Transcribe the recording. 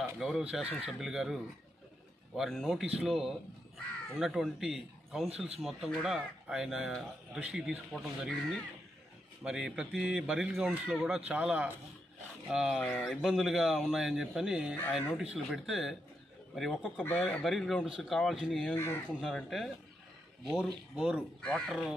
గౌరవ శాసనసభ్యులు గారు వారి నోటీసులో ఉన్నటువంటి కౌన్సిల్స్ మొత్తం కూడా ఆయన దృష్టికి తీసుకోవడం జరిగింది. మరి ప్రతి బరీల్ గ్రౌండ్స్లో కూడా చాలా ఇబ్బందులుగా ఉన్నాయని చెప్పని ఆయన నోటీసులు పెడితే, మరి ఒక్కొక్క బరీల్ గ్రౌండ్స్ కావాల్సిన ఏం కోరుకుంటున్నారంటే బోరు వాటర్.